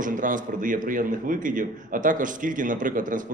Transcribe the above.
Транспорт дає приємних викидів, а також скільки, наприклад, транспортує.